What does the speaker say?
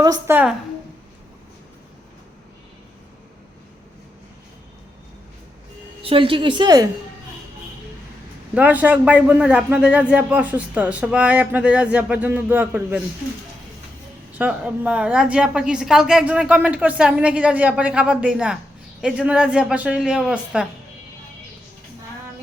অবস্থা? শরীর ঠিক হয়েছে? দর্শক ভাই বোনেরা, আপনাদের রাজি আপা অসুস্থ, সবাই আপনাদের রাজি আপার জন্য দোয়া করবেন। রাজি আপা কি, কালকে একজনে কমেন্ট করছে আমি নাকি রাজি আপারে খাবার দিই না, এই জন্য রাজি আপা শরীরের অবস্থা।